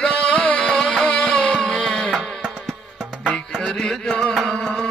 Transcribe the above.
में बिखर।